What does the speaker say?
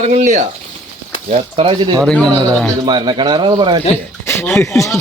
ഇറങ്ങില്ല. എത്ര വെച്ചിട്ട്? ഇറങ്ങുന്നില്ലേ? ഇത് മരണക്കിണറാന്ന് പറയാൻ പറ്റില്ല.